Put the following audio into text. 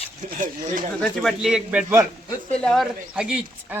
एक दुधाची बाटली, एक बॅट बॉल. दूध पेल्यावर हगीज.